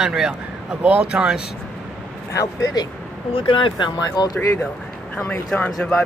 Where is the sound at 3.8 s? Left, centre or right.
Left.